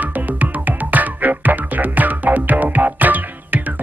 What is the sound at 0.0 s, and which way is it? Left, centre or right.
Music, right.